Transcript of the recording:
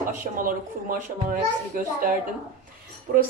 Aşamaları, kuruma aşamaları hepsini gösterdim. Burası.